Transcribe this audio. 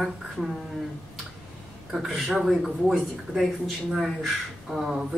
Как ржавые гвозди, когда их начинаешь.